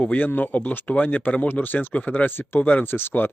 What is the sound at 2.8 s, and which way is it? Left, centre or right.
Speech, left.